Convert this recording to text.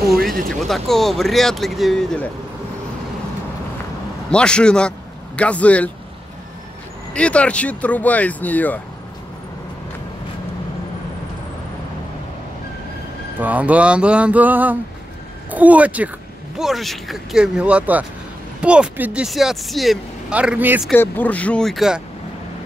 Увидите, вы такого вряд ли где видели. Машина, газель. И торчит труба из нее. Дан-дан-дан-дан. Котик! Божечки, какая милота! ПОВ-57! Армейская буржуйка.